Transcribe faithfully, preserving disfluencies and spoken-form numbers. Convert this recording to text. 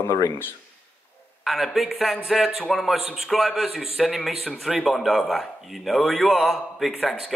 On the rings. And a big thanks there to one of my subscribers who's sending me some three bond over. You know who you are. Big thanks, guys.